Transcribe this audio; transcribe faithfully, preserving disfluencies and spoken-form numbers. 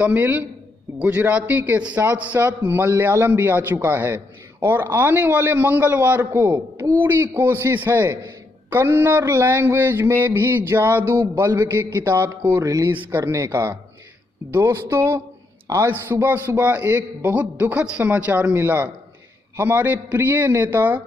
तमिल, गुजराती के साथ साथ मलयालम भी आ चुका है और आने वाले मंगलवार को पूरी कोशिश है कन्नड़ लैंग्वेज में भी जादू बल्ब के किताब को रिलीज करने का। दोस्तों, आज सुबह सुबह एक बहुत दुखद समाचार मिला। हमारे प्रिय नेता।